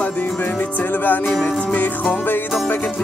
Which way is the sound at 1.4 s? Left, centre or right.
Left.